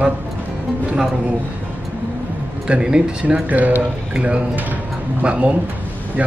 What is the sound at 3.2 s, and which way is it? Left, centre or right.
Speech, right.